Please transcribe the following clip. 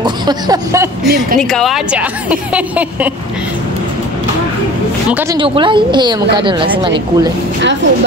Nikawacha. Mkate ndio kulai? Eh, mkate lazima nikule. Alafu.